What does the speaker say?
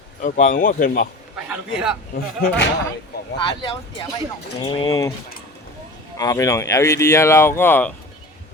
เออกวางหัวขึ้นบ่ ไปหาลูกพี่แล้ว หาแล้วเสียไปของ พี่น้อง LED เราก็